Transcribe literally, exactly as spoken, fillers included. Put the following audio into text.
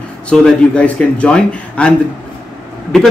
so that you guys can join. And depends.